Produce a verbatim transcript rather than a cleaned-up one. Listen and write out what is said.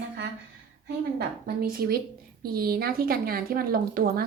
นะคะ ให้มันแบบมันมีชีวิตมีหน้าที่การงานที่มันลงตัวมาก